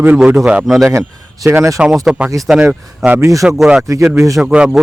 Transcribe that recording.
বৈঠক হয়। আপনারা দেখেন সেখানে সমস্ত পাকিস্তানের বিশেষজ্ঞরা, ক্রিকেট বিশেষজ্ঞরা।